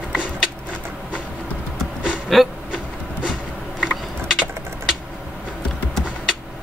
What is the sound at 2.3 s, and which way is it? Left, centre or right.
Vehicle, centre.